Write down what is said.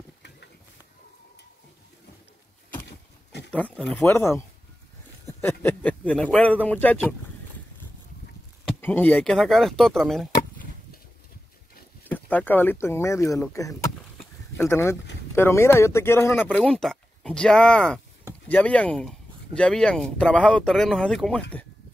Está, tiene fuerza. Tiene fuerza este muchacho. Y hay que sacar esto otra, miren. Está cabalito en medio de lo que es el terreno. Pero mira, yo te quiero hacer una pregunta. ¿Ya habían trabajado terrenos así como este?